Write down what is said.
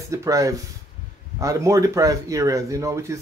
deprived, the more deprived areas, you know, which is